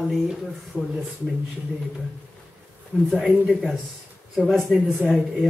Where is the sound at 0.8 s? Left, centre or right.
Centre.